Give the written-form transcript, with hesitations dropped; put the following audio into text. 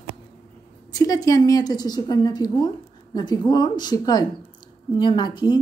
Cilat janë mjetet që shikojmë në figurë? Në figurë shikojmë një makinë.